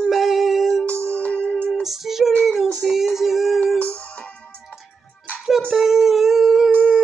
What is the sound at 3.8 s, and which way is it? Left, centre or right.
Music, left.